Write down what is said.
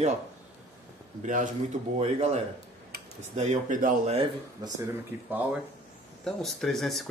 Ó, embreagem muito boa aí, galera. Esse daí é o pedal leve da Ceramic Power. Então, uns 350